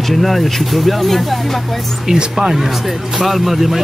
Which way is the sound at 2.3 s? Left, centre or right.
Centre.